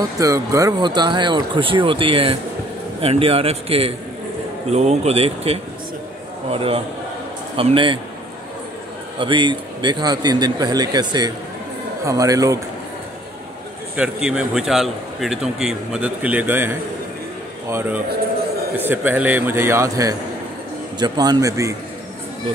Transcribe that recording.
बहुत गर्व होता है और खुशी होती है एनडीआरएफ के लोगों को देख के। और हमने अभी देखा 3 दिन पहले कैसे हमारे लोग टर्की में भूचाल पीड़ितों की मदद के लिए गए हैं। और इससे पहले मुझे याद है जापान में भी।